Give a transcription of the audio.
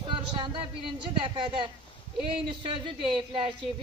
Soruşanda birinci dəfədə eyni sözü deyiblər ki,